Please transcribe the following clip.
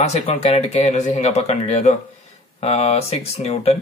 Mass ಇಟ್ಕೊಂಡು kinetic energy ಹೆಂಗಪ್ಪ ಕಂಡುಹಿಡಿಯೋದು? 6 Newton.